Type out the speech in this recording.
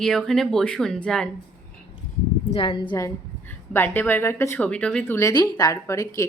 গিয়ে ওখানে বসুন, যান যান যান। বার্থডে বয়ের একটা ছবি টবি তুলে দিই, তারপরে কেক।